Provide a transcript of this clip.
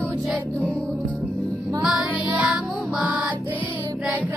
Тут же тут, Мар'яму мати прекрасна.